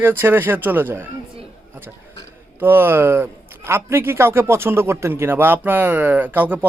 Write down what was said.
ছেড়ে সে চলে যায়। জি। আচ্ছা, তো আপনি কি কাউকে পছন্দ করতেন কিনা বা আপনার কাউকে?